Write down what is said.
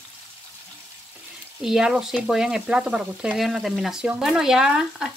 Y ya lo sirvo ya en el plato para que ustedes vean la terminación. Bueno, ya.